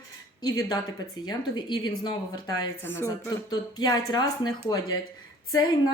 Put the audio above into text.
І віддати пацієнтові, і він знову вертається назад. Супер. Тобто 5 разів не ходять. Цей.